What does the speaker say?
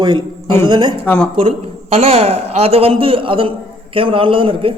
கோயில் அதுதானே? ஆமாம். பொருள். ஆனால் அதை வந்து அதன் கேமரா ஆனில் தானே இருக்குது.